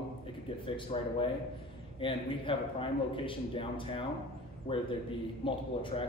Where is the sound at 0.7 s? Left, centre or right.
Centre.